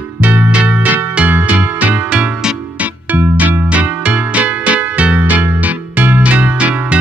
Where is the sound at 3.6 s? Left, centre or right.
Right.